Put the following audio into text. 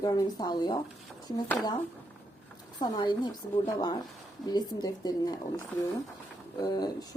Görmemi sağlıyor. Şu mesela sanayinin hepsi burada var. Bir resim defterini oluşturuyorum.